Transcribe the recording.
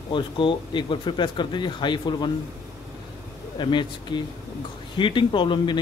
और इसको एक बार फिर प्रेस करते हैं, high full 1 mAh की हीटिंग प्रॉब्लम भी नहीं।